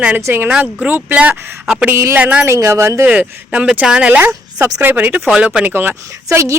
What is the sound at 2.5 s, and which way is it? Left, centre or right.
Speech, right.